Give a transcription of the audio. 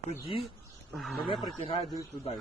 Тоді мене притягає до відповідальності.